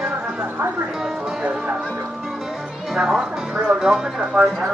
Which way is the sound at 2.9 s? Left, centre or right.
Centre.